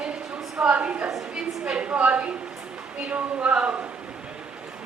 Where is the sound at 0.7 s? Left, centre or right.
Right.